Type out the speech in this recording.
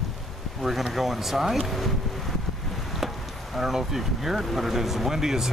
We're going to go inside. I don't know if you can hear it, but it is windy as